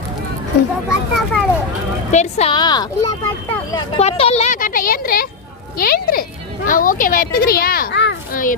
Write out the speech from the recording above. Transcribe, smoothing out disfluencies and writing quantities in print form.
பெருசா? பத்தோல்ல கரெக்டா. ஏந்திரு ஏந்திரு. ஆ, ஓகேவா? எடுத்துக்கிறியா? ஆ.